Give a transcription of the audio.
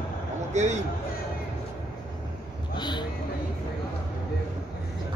Vamos, Kevin.